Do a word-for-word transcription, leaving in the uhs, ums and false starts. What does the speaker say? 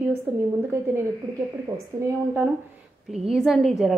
వీడియోస్తో మీ ముందుకైతే నేను ఎప్పటికెప్పటికి వస్తూనే ఉంటాను. ప్లీజ్ అండి, జర.